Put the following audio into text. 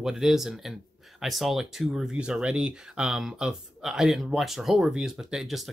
What it is, and I saw like two reviews already of, I didn't watch their whole reviews, but they just a